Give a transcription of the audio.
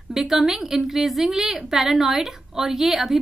Becoming increasingly paranoid, और ये अभी